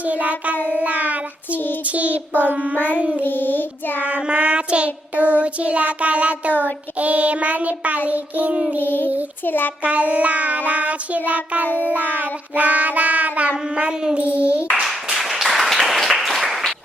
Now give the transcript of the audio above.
చిలకల్లార చీచీ పొమ్మంది. జామా చెట్టు చిలకలతోటి ఏమని పలికింది? చిలకల్లారా చిలకల్లారా రారా రమ్మంది.